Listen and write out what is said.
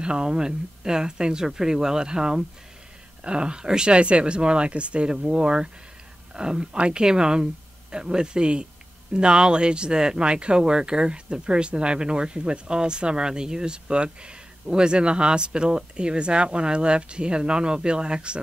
Home, and things were pretty well at home. Or should I say it was more like a state of war. I came home with the knowledge that my coworker, the person that I've been working with all summer on the used book, was in the hospital. He was out when I left. He had an automobile accident.